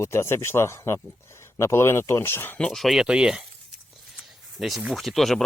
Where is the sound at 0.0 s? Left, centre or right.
Left.